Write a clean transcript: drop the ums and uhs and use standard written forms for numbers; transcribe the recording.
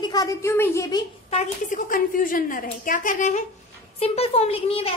दिखा देती हूँ मैं ये भी, ताकि किसी को कंफ्यूजन ना रहे। क्या कर रहे हैं, सिंपल फॉर्म लिखनी है।